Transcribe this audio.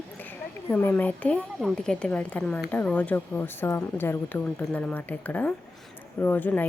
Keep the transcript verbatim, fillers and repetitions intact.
ఇక మేమైతే ఇంటికైతే వెళ్తానమాట. రోజు ఒక ఉత్సవం జరుగుతూ ఉంటుందన్నమాట ఇక్కడ. రోజు నై.